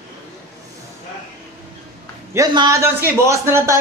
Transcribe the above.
Yun mga Donski, bukas na lang tayo.